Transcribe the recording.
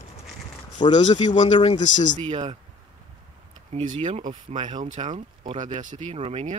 For those of you wondering, this is the museum of my hometown, Oradea City in Romania.